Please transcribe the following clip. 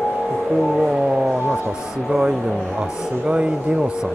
ここは何ですか、菅井でも、あ、菅井ディノさん。